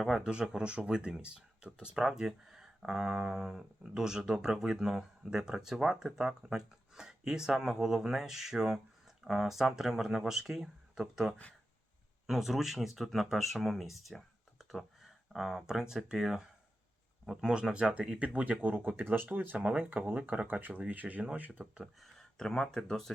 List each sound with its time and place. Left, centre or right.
0.0 s speech: centre; by 21.5 s right
22.0 s speech: centre